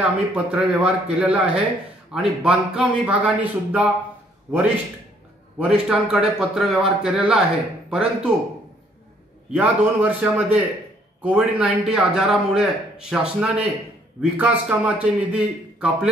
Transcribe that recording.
आम्ही पत्रव्यवहार केलेला आहे आणि बांधकाम विभागाने सुद्धा वरिष्ठांकडे पत्रव्यवहार केलेला आहे. परंतु या 2 वर्षामध्ये कोविड-19 आजारामुळे शासनाने विकास कामाचे निधी कापले.